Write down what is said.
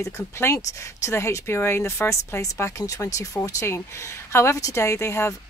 The complaint to the HPRA in the first place back in 2014. However, today they have